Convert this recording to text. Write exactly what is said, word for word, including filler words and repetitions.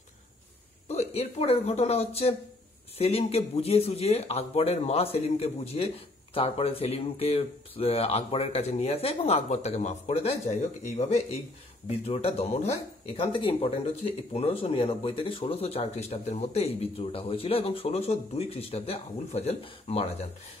তো এরপরের ঘটনা হচ্ছে সেলিমকে বুঝিয়ে সুঝিয়ে, আকবরের মা সেলিমকে বুঝিয়ে তারপরে সেলিমকে আকবরের কাছে নিয়ে আসে এবং আকবর তাকে মাফ করে দেয়। যাই হোক, এইভাবে এই বিদ্রোহটা দমন হয়। এখান থেকে ইম্পর্টেন্ট হচ্ছে পনেরোশো নিরানব্বই থেকে ষোলোশো চার খ্রিস্টাব্দের মধ্যে এই বিদ্রোহটা হয়েছিল এবং ষোলোশো দুই খ্রিস্টাব্দে আবুল ফজল মারা যান।